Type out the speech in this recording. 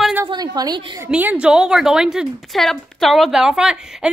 Want to know something funny? Me and Joel were going to set up Star Wars Battlefront, and